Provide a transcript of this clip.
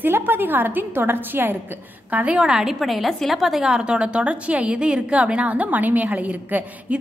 சிலப்பதிகாரத்தின் தொடர்ச்சியாக இருக்குது. கதையோட அடிப்படையில் சிலப்பதிகாரத்தோட தொடர்ச்சியாக எது இருக்குது அப்படின்னா வந்து மணிமேகலை இருக்குது.